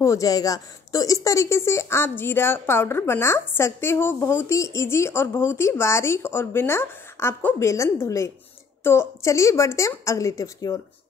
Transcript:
हो जाएगा। तो इस तरीके से आप जीरा पाउडर बना सकते हो, बहुत ही इजी और बहुत ही बारीक और बिना आपको बेलन धुले। तो चलिए बढ़ते हैं अगली टिप्स की ओर।